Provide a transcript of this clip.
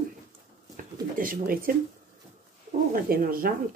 قداش بغيتم، وغادي نرجع.